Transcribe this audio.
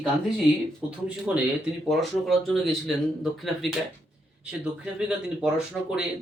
গান্ধীজি প্রথম জীবনে তিনি পড়াশোনা করার জন্য গেছিলেন দক্ষিণ আফ্রিকায়। সে দক্ষিণ আফ্রিকায় তিনি পড়াশোনা করে।